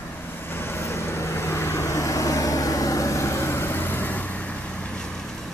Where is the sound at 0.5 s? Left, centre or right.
Left.